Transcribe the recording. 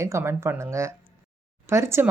Comment பண்ணுங்கள். பறித்த.